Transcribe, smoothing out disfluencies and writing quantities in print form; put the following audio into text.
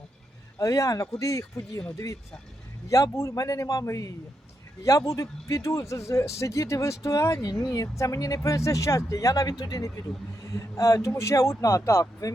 Реально, куди я їх подіну? Дивіться, в мене нема мрії. Я піду сидіти в ресторані? Ні, це мені не принесе щастя, я навіть туди не піду. Тому що я одна, так.